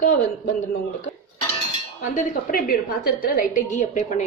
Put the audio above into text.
வந்துடணும் உங்களுக்கு. வந்ததுக்கப்புறம் இப்படி ஒரு பாத்திரத்தில் லைட்டாக கீ அப்ளை பண்ணி.